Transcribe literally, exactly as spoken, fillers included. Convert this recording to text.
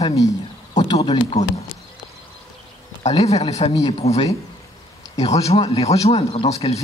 Familles autour de l'icône. Aller vers les familles éprouvées et rejoindre, les rejoindre dans ce qu'elles